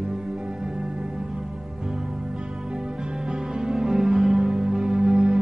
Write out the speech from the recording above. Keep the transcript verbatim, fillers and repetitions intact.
(no speech)